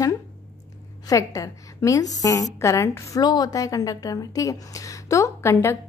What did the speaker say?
Factor means current flow होता है conductor में, ठीक है। तो कंडक्ट।